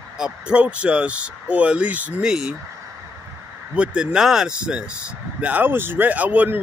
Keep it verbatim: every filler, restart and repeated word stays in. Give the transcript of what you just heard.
Approach us, or at least me, with the nonsense. Now, I was re- I wasn't.